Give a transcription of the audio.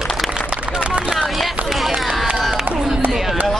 Come on now, yes. Yeah.